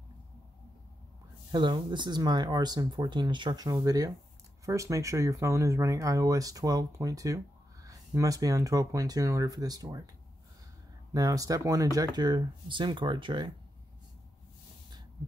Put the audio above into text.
Hello, this is my RSIM 14 instructional video. First, make sure your phone is running iOS 12.2. You must be on 12.2 in order for this to work. Now, step 1, eject your SIM card tray.